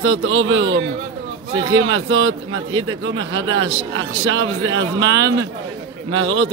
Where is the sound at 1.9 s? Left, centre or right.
Right.